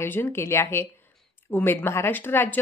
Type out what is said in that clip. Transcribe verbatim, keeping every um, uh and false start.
आयोजन केले आहे. उमेद महाराष्ट्र राज्य.